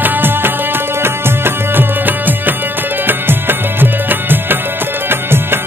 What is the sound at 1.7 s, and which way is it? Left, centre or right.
Music, right.